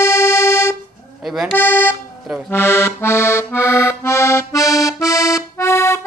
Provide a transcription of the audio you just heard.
Ahí ven, otra vez.